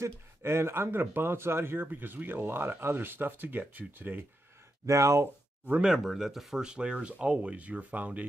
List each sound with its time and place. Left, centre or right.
0.0 s speech: right
4.8 s speech: right
5.7 s speech: centre